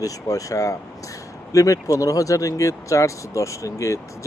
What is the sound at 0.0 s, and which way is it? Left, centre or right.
Speech, left.